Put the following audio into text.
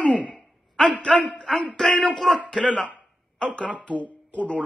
An gagnenen kɔrɔ kɛlɛ la, aw kana to ko dɔw.